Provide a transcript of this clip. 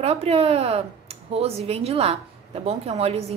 própria Rose vende lá, tá bom? Que é um óleozinho.